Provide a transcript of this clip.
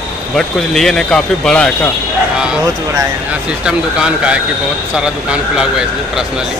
But कुछ लिए नहीं, काफ़ी बड़ा है का? हाँ। बहुत बड़ा है। यहाँ सिस्टम दुकान का है कि बहुत सारा दुकान खुला हुआ है इसमें पर्सनली।